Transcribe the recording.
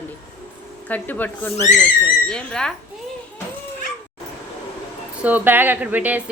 కట్టి పట్టుకొని మరీ వచ్చాడు. ఏం రా? సో బ్యాగ్ అక్కడ పెట్టేసి.